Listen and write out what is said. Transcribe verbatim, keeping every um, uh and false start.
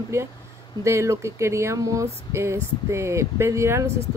Amplia de lo que queríamos este, pedir a los estudiantes.